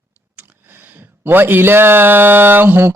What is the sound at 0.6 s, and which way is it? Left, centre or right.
Speech, right.